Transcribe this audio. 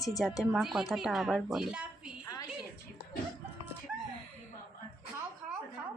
যাতে মা কথাটা আবার বলে। খাও খাও খাও।